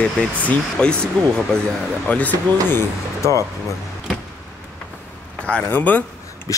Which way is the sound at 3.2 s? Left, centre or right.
Left.